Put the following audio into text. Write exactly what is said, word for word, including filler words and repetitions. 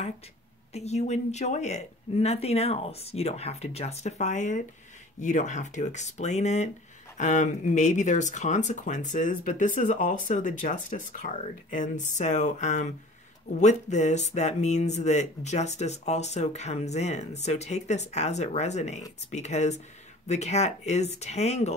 That you enjoy it, nothing else. You don't have to justify it. You don't have to explain it. Um, maybe there's consequences, but this is also the Justice card. And so, um, with this, that means that justice also comes in. So take this as it resonates, because the cat is tangled.